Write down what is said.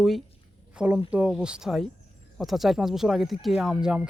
ফলন্ত অবস্থায় অর্থাৎ 4-5 বছর আগে থেকে আম জাম।